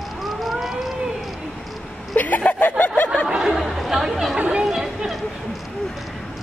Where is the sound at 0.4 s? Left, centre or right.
Centre.